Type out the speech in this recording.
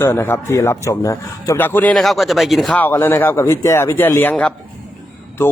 นะครับที่รับชมนะ จบจากคู่นี้นะครับก็จะไปกินข้าวกันแล้วนะครับ กับพี่แจ้พี่แจ้เลี้ยงครับ